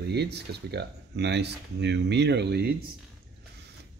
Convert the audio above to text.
Leads, because we got nice new meter leads.